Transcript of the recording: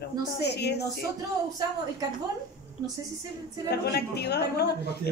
No sé, nosotros usamos el carbón, no sé si será carbón activado, no.